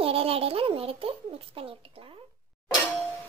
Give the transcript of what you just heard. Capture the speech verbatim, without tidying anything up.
இடையில இடையில நம்ம எடுத்து மிக்ஸ் பண்ணி விட்டுக்கலாம்.